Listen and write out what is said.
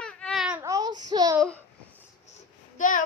And also, then.